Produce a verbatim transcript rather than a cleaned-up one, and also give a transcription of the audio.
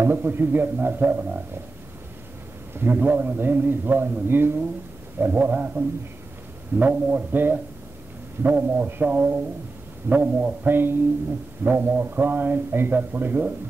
And look what you get in that tabernacle. You're dwelling with him and he's dwelling with you. And what happens? No more death, no more sorrow, no more pain, no more crying. Ain't that pretty good?